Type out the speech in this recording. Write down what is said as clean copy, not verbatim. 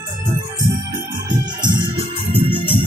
(no speech)